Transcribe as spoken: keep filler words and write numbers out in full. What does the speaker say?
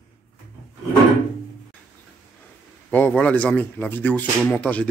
Bon, voilà les amis, la vidéo sur le montage est